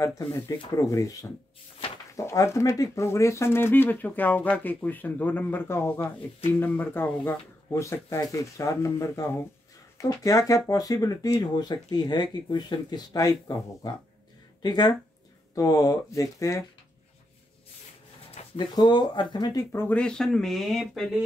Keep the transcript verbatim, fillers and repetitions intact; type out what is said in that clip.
Arithmetic progression. तो arithmetic progression में भी बच्चों क्या होगा कि क्वेश्चन दो नंबर का होगा, एक तीन नंबर का होगा, हो सकता है कि एक चार नंबर का हो। तो क्या क्या पॉसिबिलिटीज हो सकती है कि क्वेश्चन किस टाइप का होगा, ठीक है। तो देखते हैं, देखो अर्थमेटिक प्रोग्रेशन में पहले।